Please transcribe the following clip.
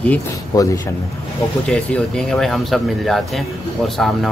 की पोजीशन में। और कुछ ऐसी होती हैं कि भाई हम सब मिल जाते हैं और सामने।